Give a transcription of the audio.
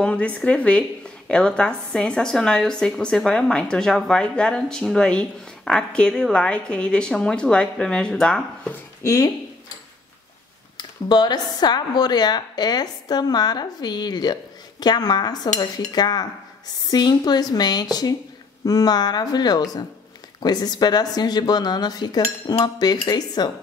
Como descrever. Ela tá sensacional e eu sei que você vai amar. Então já vai garantindo aí aquele like aí, deixa muito like pra me ajudar. E bora saborear esta maravilha, que a massa vai ficar simplesmente maravilhosa. Com esses pedacinhos de banana fica uma perfeição.